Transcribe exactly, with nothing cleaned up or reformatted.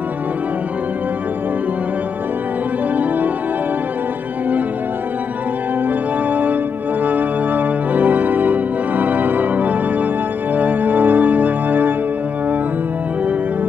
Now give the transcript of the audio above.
(no speech)